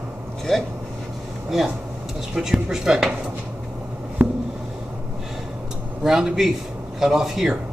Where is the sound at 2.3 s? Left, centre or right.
Centre.